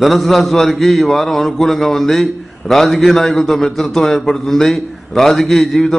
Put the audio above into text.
ధనుసు రాశి వారికి ఈ వారం అనుకూలంగా ఉంది. రాజకీయ నాయకులతో మిత్రత్వం ఏర్పడుతుంది. రాజకీయ జీవితం.